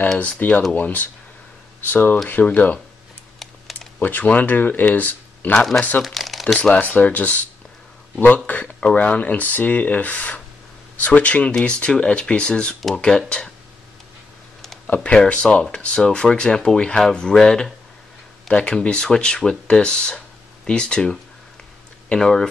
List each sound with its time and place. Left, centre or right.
0.2 s speech: left
3.3 s typing: centre
4.0 s speech: left
6.0 s shuffling cards: centre
6.7 s speech: left; by 13.2 s centre
15.0 s speech: left